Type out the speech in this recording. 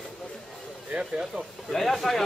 Er fährt doch. Ja, sag ja.